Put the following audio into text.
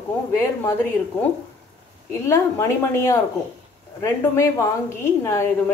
இருக்கும், வேர் மாதிரி இருக்கும், இல்லை மணிமணியாக இருக்கும். ரெண்டுமே வாங்கி நான் இது.